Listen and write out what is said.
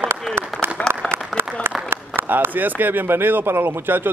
Así es que bienvenido para los muchachos.